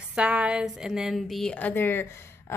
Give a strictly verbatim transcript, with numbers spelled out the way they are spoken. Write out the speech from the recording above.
Size, and then the other.